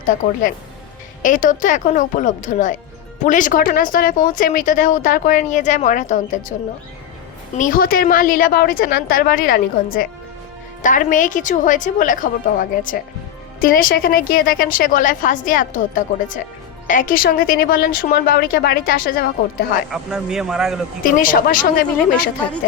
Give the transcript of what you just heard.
করলেন। এই তথ্য এখনো উপলব্ধ নয়। পুলিশ ঘটনাস্থলে পৌঁছে মৃতদেহ উদ্ধার করে নিয়ে যায় ময়নাতদন্তের জন্য। নিহতের মা লীলা বাউরি জানান, তার বাড়ি রানীগঞ্জে। তার মেয়ে কিছু হয়েছে বলে খবর পাওয়া গেছে। তিনি সেখানে গিয়ে দেখেন সে গলায় ফাঁস দিয়ে আত্মহত্যা করেছে। একই সঙ্গে তিনি বলেন, সুমন বাউরিকে বাড়িতে আসা যাওয়া করতে হয়। আপনার মেয়ে মারা গেল কি? তিনি সবার সঙ্গে মিলেমিশে থাকতেন।